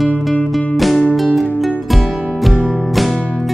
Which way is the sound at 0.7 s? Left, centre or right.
Centre.